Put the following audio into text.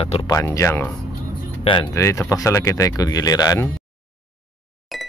Atur panjang kan. Jadi terpaksalah kita ikut giliran.